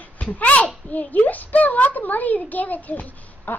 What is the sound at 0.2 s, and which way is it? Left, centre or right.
A child's voice, left.